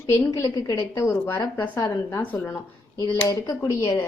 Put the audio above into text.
பெண்களுக்கு கிடைத்த ஒரு வரப்பிரசாதம் தான் சொல்லணும். இதில் இருக்கக்கூடிய